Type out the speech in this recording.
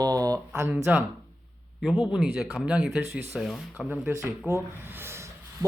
안장 요 부분이 이제 감량이 될 수 있어요. 감량될 수 있고.